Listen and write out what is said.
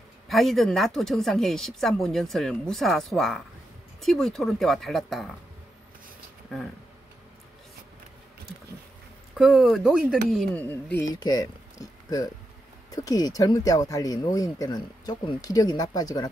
바이든 나토 정상회의 13분 연설 무사 소화. TV 토론 때와 달랐다. 그 노인들이 이렇게 특히 젊을 때하고 달리 노인 때는 조금 기력이 나빠지거나.